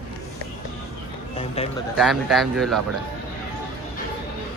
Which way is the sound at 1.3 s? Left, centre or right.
Centre.